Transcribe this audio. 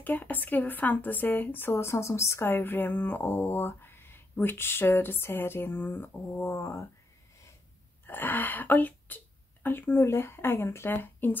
Jeg skriver fantasy, sånn som Skyrim og Witcher-serien og alt mulig, egentlig.